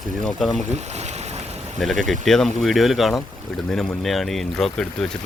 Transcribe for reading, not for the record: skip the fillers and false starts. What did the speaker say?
സ്ഥിതി നോക്കാം നമുക്ക്. എന്തെങ്കിലുമൊക്കെ കിട്ടിയാൽ നമുക്ക് വീഡിയോയിൽ കാണാം. ഇടുന്നതിന് മുന്നെയാണ് ഈ ഇൻട്രോ ഒക്കെ എടുത്ത് വെച്ചിട്ടുള്ളത്.